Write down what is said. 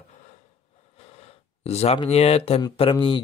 Za mě ten první.